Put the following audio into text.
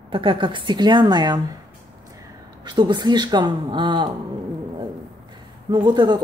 Такая как стеклянная, чтобы слишком, ну вот этот.